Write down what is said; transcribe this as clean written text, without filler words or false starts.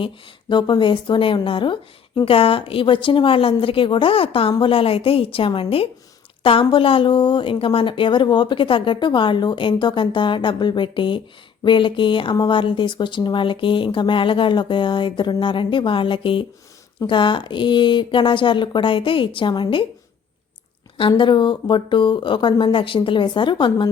ధూపం వేస్తూనే ఉన్నారు. ఇంకా ఈ వచ్చిన వాళ్ళందరికీ కూడా తాంబూలాలు అయితే ఇచ్చామండి. తాంబూలాలు ఇంకా మన ఎవరి ఓపిక తగ్గట్టు వాళ్ళు ఎంతో కొంత డబ్బులు పెట్టి వీళ్ళకి, అమ్మవారిని తీసుకొచ్చిన వాళ్ళకి, ఇంకా మేళగాళ్ళు ఒక ఇద్దరు ఉన్నారండి వాళ్ళకి, ఇంకా ఈ గణాచారులకు కూడా అయితే ఇచ్చామండి. అందరూ బొట్టు, కొంతమంది అక్షింతలు వేశారు, కొంతమంది.